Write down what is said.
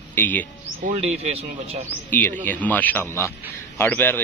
ये full D face में बच्चा। ये देखिए माशाअल्लाह, हड पैर।